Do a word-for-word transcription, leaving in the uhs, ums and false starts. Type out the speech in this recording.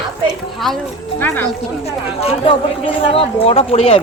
ভালো। ফোনটা ওপর তুলে দে বাবা, বড়টা পড়ে যাবে।